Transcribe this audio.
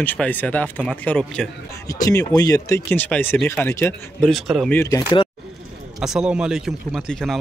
Pozitsiyada avtomat korobka. 2017 ikkinchi pozitsiya mexanika, 140 ming yurgan. Assalomu alaykum, hurmatli kanal.